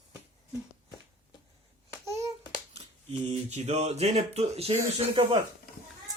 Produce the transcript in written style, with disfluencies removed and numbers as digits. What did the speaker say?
İyi ki doğ. Zeynep, şeyin ışığını kapat.